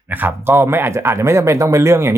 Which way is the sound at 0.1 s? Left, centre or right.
Right.